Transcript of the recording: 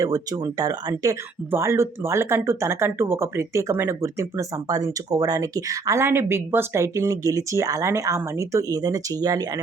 వచ్చి ఉంటారు. అంటే వాళ్ళకంటూ తనకంటూ ఒక ప్రత్యేకమైన గుర్తింపును సంపాదించుకోవడానికి, అలానే బిగ్ బాస్ టైటిల్ని గెలిచి అలానే ఆ మనీతో ఏదైనా చెయ్యాలి అని.